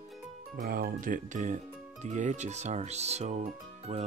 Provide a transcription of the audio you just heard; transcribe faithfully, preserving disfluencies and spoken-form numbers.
Wow, the, the, the edges are so well.